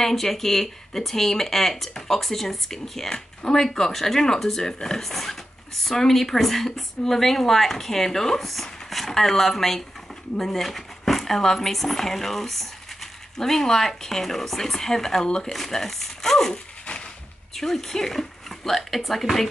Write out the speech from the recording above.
And Jackie, the team at Oxygen Skincare. Oh my gosh, I do not deserve this. So many presents. Living Light candles. I love me some candles. Living Light candles. Let's have a look at this. Oh, it's really cute. Look, it's like a big